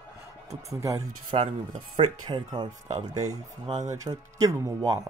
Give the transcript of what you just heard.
Look for the guy who defrauded me with a fake credit card the other day. If you find that truck, give him a wallop.